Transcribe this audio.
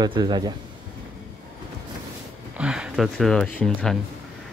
各自再见。这次的行程。